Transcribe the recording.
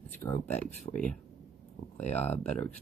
It's grow bags for you. Hopefully I'll have better.